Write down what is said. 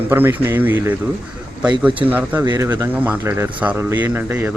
Information ఏమీ ఇవ్వలేదు. పైకి వచ్చిన తర్వాత వేరే విధంగా మాట్లాడారు సార్ వాళ్ళు. ఏంటంటే ఏదో.